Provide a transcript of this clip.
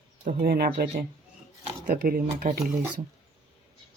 તો હવે એને આપણે તે તપેલીમાં કાઢી લઈશું.